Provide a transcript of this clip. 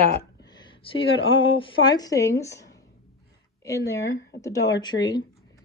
So you got all 5 things in there at the Dollar Tree.